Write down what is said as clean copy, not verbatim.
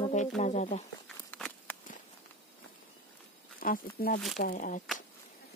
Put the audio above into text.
इतना ज़्यादा आज इतना बुका है आज।